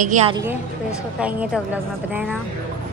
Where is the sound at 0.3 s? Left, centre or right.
Centre.